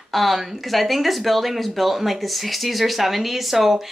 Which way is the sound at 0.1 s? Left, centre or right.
Centre.